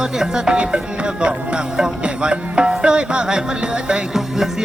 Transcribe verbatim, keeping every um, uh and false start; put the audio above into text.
เด็กสติเป็นแนวตอกนั่งของใจไว้เลยมาให้มันเหลือใจคงคือเสีย